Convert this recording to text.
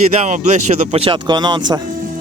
Йдемо ближче до початку анонсу.